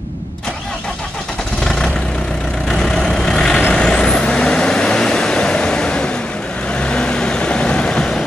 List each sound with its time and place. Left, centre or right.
1.6 s vehicle: centre